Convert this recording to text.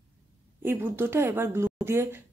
এই বুদ্ধটা এবার গ্লু দিয়ে।